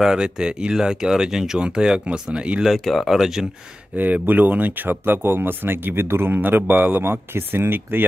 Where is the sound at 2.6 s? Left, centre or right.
Centre.